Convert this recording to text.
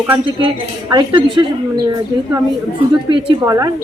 ওখান থেকে আরেকটা বিশেষ, মানে যেহেতু আমি সুযোগ পেয়েছি বলার,